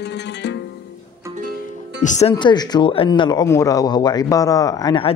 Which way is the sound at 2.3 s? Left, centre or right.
Centre.